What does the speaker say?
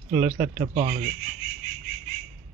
ഉള്ളൊരു സെറ്റപ്പാണിത്.